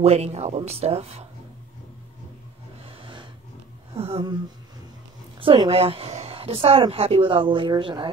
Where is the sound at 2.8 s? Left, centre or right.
Right.